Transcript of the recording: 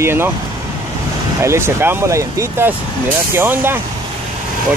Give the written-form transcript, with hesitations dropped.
¿No? Ahí le checamos las llantitas, mirad qué onda.